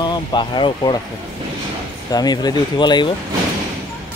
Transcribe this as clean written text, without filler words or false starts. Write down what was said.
পাহাৰৰ ওপৰত আছে। তো আমি এইফালেদি উঠিব লাগিব।